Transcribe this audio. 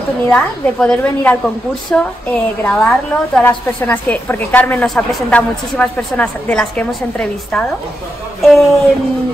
Oportunidad de poder venir al concurso, grabarlo, todas las personas que, porque Carmen nos ha presentado muchísimas personas de las que hemos entrevistado.